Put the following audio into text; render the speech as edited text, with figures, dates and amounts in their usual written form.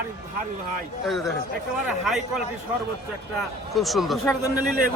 ভারী ভাই। এই যে দেখেন। একেবারে হাই কোয়ালিটি, সর্বোচ্চ একটা। খুব সুন্দর। পুষার জন্য নিলে।